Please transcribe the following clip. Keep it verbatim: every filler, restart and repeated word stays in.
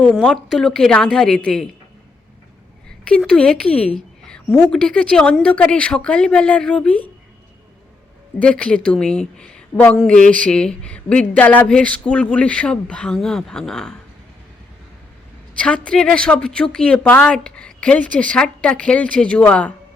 মর্তলোকের আঁধারেতে। কিন্তু এ কি, মুখ ঢেকেছে অন্ধকারে সকালবেলার রবি। দেখলে তুমি বঙ্গে এসে বিদ্যালাভের স্কুলগুলি সব ভাঙা ভাঙা, ছাত্রেরা সব চুকিয়ে পাট, খেলছে সাট্টা, খেলছে জুয়া।